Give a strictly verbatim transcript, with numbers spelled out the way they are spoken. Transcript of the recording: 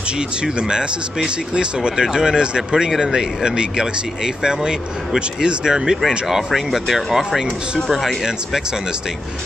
G to the masses, basically. So what they're doing is they're putting it in the in the Galaxy A family, which is their mid-range offering, but they're offering super high-end specs on this thing.